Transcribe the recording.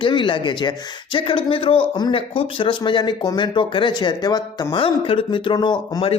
કેવી લાગે છે. જે ખેડૂત મિત્રો અમને ખૂબ સરસ મજાની કોમેન્ટો કરે છે તેવા તમામ ખેડૂત મિત્રોનો અમારી